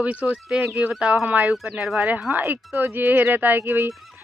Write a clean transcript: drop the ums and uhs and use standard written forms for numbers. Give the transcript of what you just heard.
भी सोचते हैं कि बताओ हमारे ऊपर निर्भर है। हाँ, एक तो ये रहता है कि भाई।